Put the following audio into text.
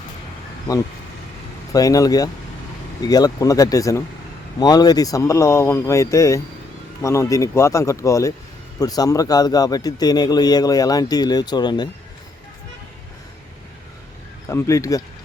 మనం ఫైనల్గా ఈ గెల కుండ కట్టేశాను. మామూలుగా అయితే ఈ సమ్మర్లో ఉండటం అయితే మనం దీనికి గోతం కట్టుకోవాలి. ఇప్పుడు సమ్మర్ కాదు కాబట్టి తేనెగలు ఈగలు ఎలాంటివి లేవు చూడండి. కంప్లీట్గా.